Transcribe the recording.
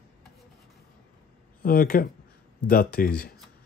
Okay, that easy.